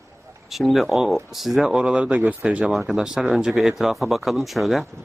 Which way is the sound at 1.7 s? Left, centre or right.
Centre.